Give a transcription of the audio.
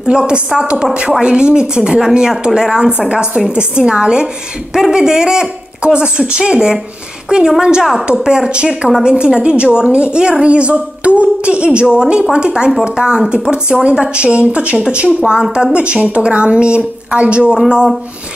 L'ho testato proprio ai limiti della mia tolleranza gastrointestinale per vedere cosa succede. Quindi ho mangiato per circa una ventina di giorni il riso tutti i giorni in quantità importanti, porzioni da 100, 150, 200 grammi al giorno.